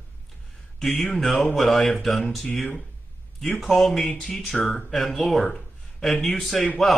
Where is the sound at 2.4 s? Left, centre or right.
Centre.